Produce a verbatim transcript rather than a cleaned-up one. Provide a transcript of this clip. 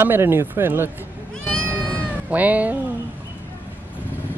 I made a new friend, look. Wow.